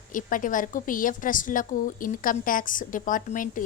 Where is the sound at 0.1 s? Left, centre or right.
Left.